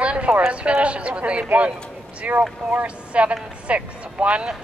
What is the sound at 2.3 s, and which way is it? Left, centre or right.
Speech, right.